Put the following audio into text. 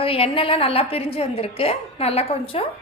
எண்ணெய்லாம் நல்லா பிரிஞ்சு வந்திருக்கு. நல்லா கொஞ்சம்.